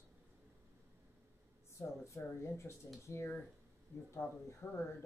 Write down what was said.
So it's very interesting. Here, you've probably heard